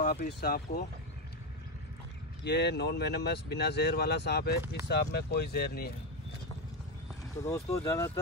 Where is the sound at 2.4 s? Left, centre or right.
Left.